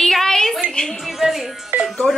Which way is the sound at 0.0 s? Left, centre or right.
Centre.